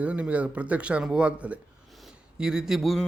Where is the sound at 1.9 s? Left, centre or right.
Centre.